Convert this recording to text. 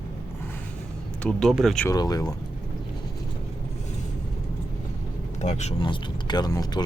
Тут добре вчора лило. Так що у нас тут кернув теж.